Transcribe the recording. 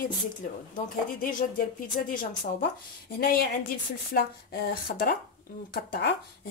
زيت العود. Donc هذه déjà ديال البيتزا déjà مصاوبه. هنايا عندي الفلفله خضراء مقطعه.